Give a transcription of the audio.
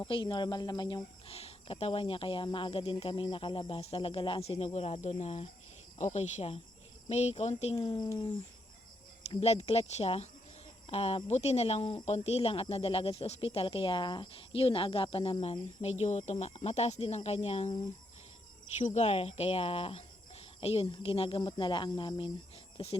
Okay, normal naman yung katawan niya kaya maaga din kami nakalabas. Talaga lang sinigurado na okay siya. May kaunting blood clot siya. Buti na lang konti lang at nadala agad sa ospital kaya yun, naagapan naman. Medyo mataas din ang kanyang sugar kaya ayun, ginagamot na lang namin. Tapos.